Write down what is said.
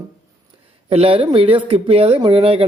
എല്ലാവരും video skip ചെയ്യാതെ മുഴുവനായി.